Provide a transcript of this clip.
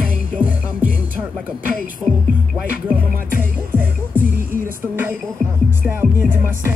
I'm getting turned like a page full. White girl on my table. TDE, that's the label. Stallions in my.